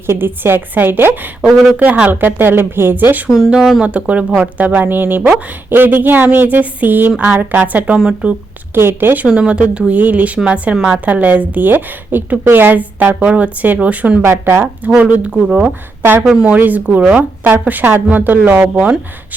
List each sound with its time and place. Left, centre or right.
0.1 s a woman's voice: right
1.5 s speech: centre
1.7 s a woman's voice: right
3.5 s a woman's voice: centre
8.7 s a woman's voice: right
9.2 s a woman's voice: centre
14.3 s a woman's voice: right
14.8 s a woman's voice: centre